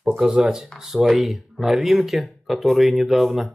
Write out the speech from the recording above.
показать свои новинки, которые недавно.